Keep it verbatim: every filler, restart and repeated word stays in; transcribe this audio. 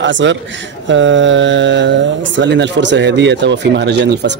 أصغر. استغلينا الفرصة هذه توا في مهرجان الفسق.